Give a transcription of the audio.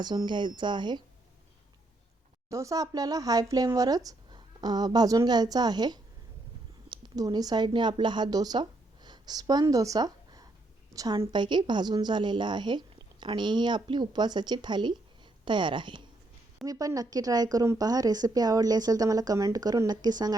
भाजून घ्यायचा आहे. डोसा आपल्याला हाय फ्लेमवरच भाजून घ्यायचा आहे. दोन्ही साईडने आपला हा डोसा, स्पंज डोसा छानपैकी भाजून झालेला आहे आणि ही आपली उपवासाची थाली तयार आहे. तुम्ही पण नक्की ट्राय करून पहा. रेसिपी आवडली असेल तर मला कमेंट करून नक्की सांगा.